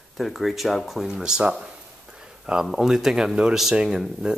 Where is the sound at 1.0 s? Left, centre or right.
Centre.